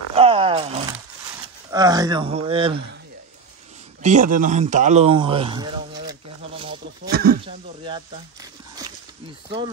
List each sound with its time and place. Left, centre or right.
0.1 s roaring cats: centre
1.7 s speech: centre
4.0 s a sound: right
7.1 s snake: right
7.4 s speech: centre